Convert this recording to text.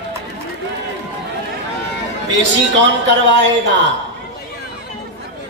पेशी कौन करवाएगा?